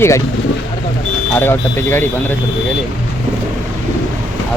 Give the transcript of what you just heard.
ही गाडी आडगाव टप्प्याची गाडी 1500 रुपये गेले.